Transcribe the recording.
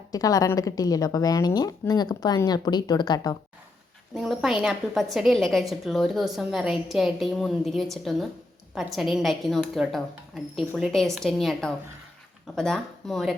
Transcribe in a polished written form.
Colour അങ്ങോട്ട് കിട്ടില്ലല്ലോ. അപ്പോൾ വേണമെങ്കിൽ നിങ്ങൾക്ക് മഞ്ഞൾപ്പൊടി ഇട്ട് കൊടുക്കാം കേട്ടോ. നിങ്ങൾ പൈനാപ്പിൾ പച്ചടിയല്ലേ കഴിച്ചിട്ടുള്ളൂ? ഒരു ദിവസം വെറൈറ്റി ആയിട്ട് ഈ മുന്തിരി വെച്ചിട്ടൊന്ന് പച്ചടി ഉണ്ടാക്കി നോക്കി കേട്ടോ. അടിപൊളി ടേസ്റ്റ് തന്നെയാണ് കേട്ടോ. അപ്പോൾ ദാ മോരൊക്കെ.